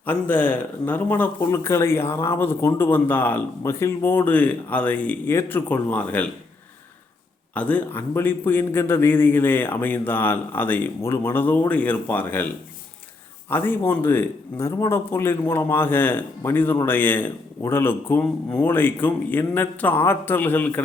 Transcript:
அந்த நறுமணப் பொருட்களை யாராவது கொண்டு வந்தால் மகிழ்வோடு அதை ஏற்றுக்கொள்வார்கள். அது அன்பளிப்பு என்கின்ற ரீதியிலே அமைந்தால் அதை முழு மனதோடு ஏற்பார்கள். அதே போன்று நறுமணப் பொருளின் மூலமாக மனிதனுடைய உடலுக்கும் மூளைக்கும் எண்ணற்ற ஆற்றல்கள்.